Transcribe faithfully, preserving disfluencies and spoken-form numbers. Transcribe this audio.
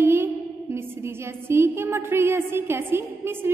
ये? मिश्री जैसी कि मठरी जैसी? कैसी? मिश्री।